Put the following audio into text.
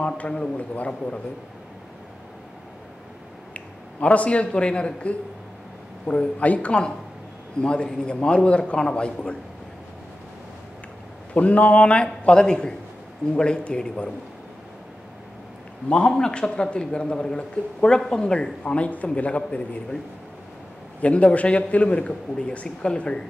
மாற்றங்கள் உங்களுக்கு வரப்போகிறது. அரசியல் துறையினருக்கு ஒரு ஐகான் மாதிரி நீங்கள் மாறுவதற்கான வாய்ப்புகள், பொன்னான பதவிகள் உங்களை தேடி வரும். மகம் நட்சத்திரத்தில் பிறந்தவர்களுக்கு குழப்பங்கள் அனைத்தும் விலகப் பெறுவீர்கள். எந்த விஷயத்திலும் இருக்கக்கூடிய சிக்கல்கள்